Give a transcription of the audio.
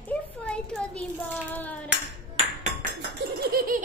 E foi tudo embora.